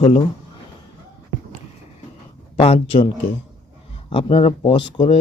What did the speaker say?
হলো পাঁচজনকে। আপনারা পজ করে।